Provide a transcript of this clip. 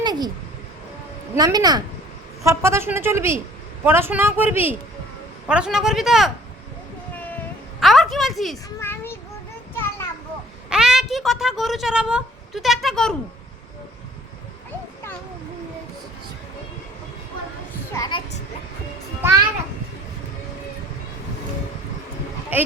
নাকি? নামবি না? সব কথা শুনে চলবি, পড়াশোনাও করবি, পড়াশোনা করবি তো? আবার কি বলছিস? আমি গরু চালাবো। হ্যাঁ, কি কথা, গরু চড়াবো? তুই তো একটা গরু। এই।